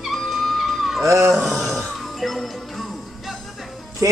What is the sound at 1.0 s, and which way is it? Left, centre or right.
Speech, right.